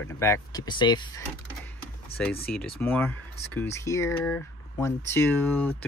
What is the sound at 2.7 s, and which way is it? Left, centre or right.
Speech, centre.